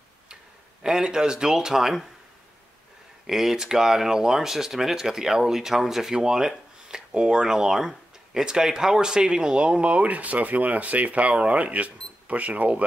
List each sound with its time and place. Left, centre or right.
0.8 s speech: centre
3.3 s speech: centre; by 12.8 s right